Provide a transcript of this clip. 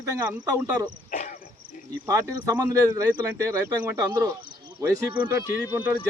అంతా ఉంటారు. ఈ పార్టీలకు సంబంధం లేదు. రైతులంటే, రైతాంగం అంటే అందరూ వైసీపీ ఉంటారు, టీడీపీ ఉంటారు.